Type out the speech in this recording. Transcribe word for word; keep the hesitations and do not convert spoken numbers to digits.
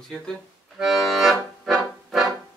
Siete.